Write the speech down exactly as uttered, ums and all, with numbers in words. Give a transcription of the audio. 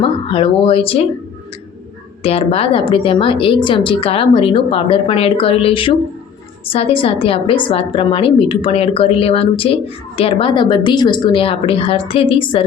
હળવો હોય છે. ત્યારબાદ આપણે તેમાં એક ચમચી કાળા મરીનો પાવડર પણ એડ કરી લઈશું. સાથે સાથે આપણે સ્વાદ પ્રમાણે મીઠું પણ એડ કરી લેવાનું છે. ત્યારબાદ આ બધી જ વસ્તુને આપણે હાથેથી.